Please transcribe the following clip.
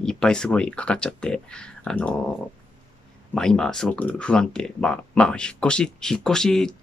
いっぱいすごいかかっちゃって、まあ今すごく不安定。まあ、引っ越し。